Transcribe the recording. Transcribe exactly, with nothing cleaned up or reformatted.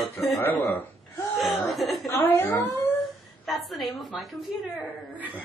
To Isla. Isla? That's the name of my computer.